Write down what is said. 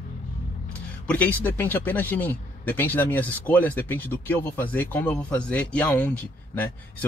Porque isso depende apenas de mim. Depende das minhas escolhas, depende do que eu vou fazer, como eu vou fazer e aonde, né? Se